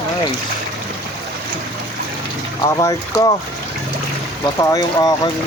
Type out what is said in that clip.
Nice. Aray ko. Basa yung aking.